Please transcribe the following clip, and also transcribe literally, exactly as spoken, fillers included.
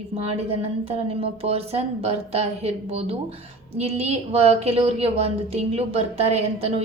ಮಾಡಿದ ನಂತರ ನಿಮ್ಮ ಪರ್ಸನ್ ಬರ್ತಾ ಇರ್ಬೋದು. ಇಲ್ಲಿ ವ ಕೆಲವ್ರಿಗೆ ಒಂದು ತಿಂಗಳು ಬರ್ತಾರೆ ಅಂತಲೂ.